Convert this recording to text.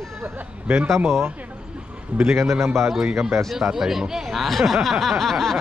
Benta mo, bili ka na ng bago, hingi kang pera sa tatay mo.